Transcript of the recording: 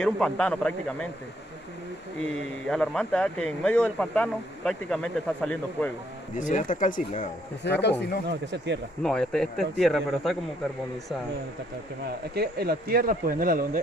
Era un pantano prácticamente. Y alarmante es que en medio del pantano prácticamente está saliendo fuego. Y eso ya está calcinado. Ese ya calcinó. No, que es tierra. No, este es tierra, pero está como carbonizada. No, está quemada. Es que en la tierra, pues en el donde.